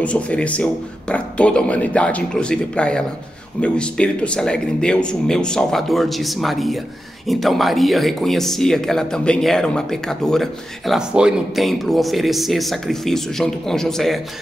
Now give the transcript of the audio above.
Ofereceu para toda a humanidade, inclusive para ela. O meu espírito se alegra em Deus, o meu Salvador, disse Maria. Então Maria reconhecia que ela também era uma pecadora. Ela foi no templo oferecer sacrifício junto com José.